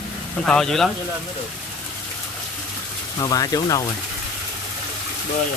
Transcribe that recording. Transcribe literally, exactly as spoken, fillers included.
Nó to dữ lắm. Mà bà trốn đâu rồi? Bơi.